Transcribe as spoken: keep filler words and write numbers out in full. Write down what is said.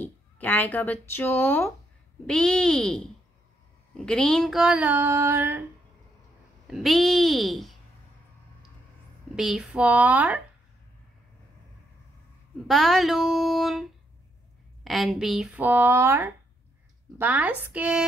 क्या आएगा बच्चों? B. Green color. B. B for balloon and B for basket.